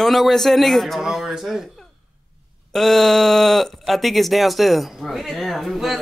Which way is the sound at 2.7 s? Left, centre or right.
Centre.